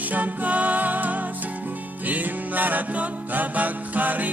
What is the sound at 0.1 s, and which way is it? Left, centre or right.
Music, right.